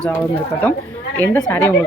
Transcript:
இருக்கட்டும், எந்த சாரீ உங்களுக்கு.